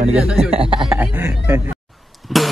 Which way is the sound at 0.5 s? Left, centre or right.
Centre.